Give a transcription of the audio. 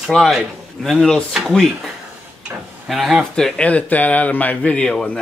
Slide, and then it'll squeak. And I have to edit that out of my video when